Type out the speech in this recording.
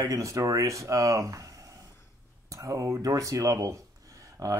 Wagon stories. Dorsey Lovell.